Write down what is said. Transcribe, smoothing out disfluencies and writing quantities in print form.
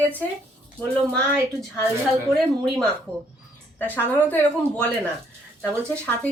বললো মা একটু ঝাল ঝাল করে মুড়ি মাখো। তা সাধারণত এরকম বলে না, তা বলছে সাথে।